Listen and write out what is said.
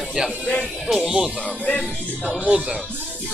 いや、と思うじゃん。と思うじゃん。